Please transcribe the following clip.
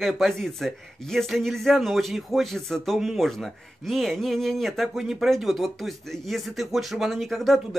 Позиция. Если нельзя, но очень хочется, то можно. Не, не, не, не, такой не пройдет. Вот, то есть, если ты хочешь, чтобы она никогда туда